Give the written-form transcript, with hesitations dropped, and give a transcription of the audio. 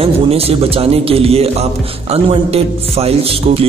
Hang होने से बचाने के लिए आप अनवांटेड फाइल्स को।